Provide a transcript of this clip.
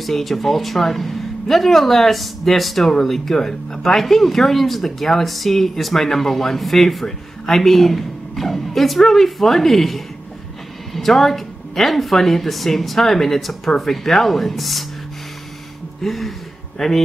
Age of Ultron. Nevertheless, they're still really good. But I think Guardians of the Galaxy is my number one favorite. I mean, it's really funny. Dark and funny at the same time, and it's a perfect balance. I mean,